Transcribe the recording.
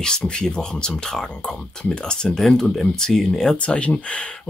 Nächsten 4 Wochen zum Tragen kommt. Mit Aszendent und MC in Erdzeichen.